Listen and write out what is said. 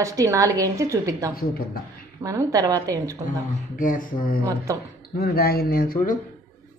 First ఈ 4 వేయించి చూపిద్దాం. మనం తర్వాత వేయించుకుందాం. గ్యాస్ మొత్తం నూనె కాగింది నేను చూడు.